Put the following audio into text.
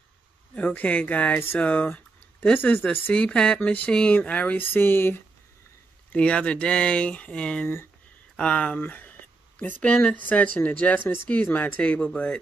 Okay guys, so this is the CPAP machine I received the other day, and it's been such an adjustment. Excuse my table, but